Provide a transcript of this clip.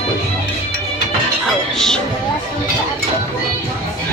Ouch.